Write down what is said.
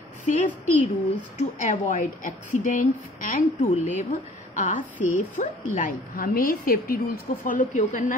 Safety rules to avoid accidents and to live a safe life. हमें safety rules को follow क्यों करना?